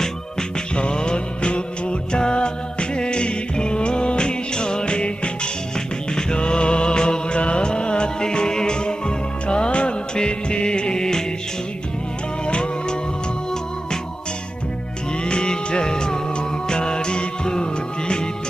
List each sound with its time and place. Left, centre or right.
0.8 s music: left
12.5 s music: left
15.2 s music: left